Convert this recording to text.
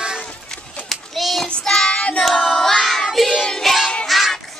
Mr. Noah build the ark.